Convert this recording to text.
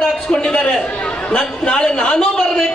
ಹಾಕ್ಸ್ಕೊಂಡಿದ್ದಾರೆ. ನಾಳೆ ನಾನೂ ಬರಬೇಕು.